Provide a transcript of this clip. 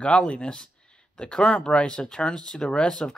Godliness, the current Braisa turns to the rest of